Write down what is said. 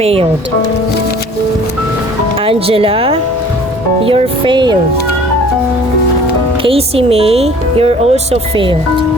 Failed. Angela, you're failed. Casey May, you're also failed.